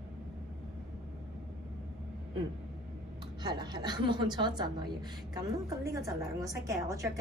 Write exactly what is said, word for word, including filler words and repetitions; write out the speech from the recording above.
嗯，係啦係啦，望咗一陣我要咁咯，咁呢個就兩個色嘅，我着。